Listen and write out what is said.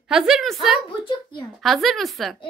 Hazır mısın? Ama buçuk ya. Hazır mısın?